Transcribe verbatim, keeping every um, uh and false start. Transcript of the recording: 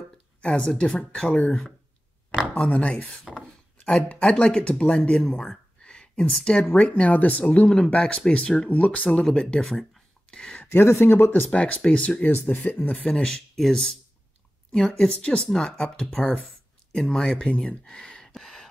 As a different color on the knife. I'd, I'd like it to blend in more. Instead, right now, this aluminum backspacer looks a little bit different. The other thing about this backspacer is the fit and the finish is, you know, it's just not up to par in my opinion.